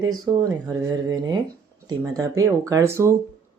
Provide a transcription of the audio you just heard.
દઈશું અને હળવે હળવે એને ધીમા તાપે ઉકાળશું.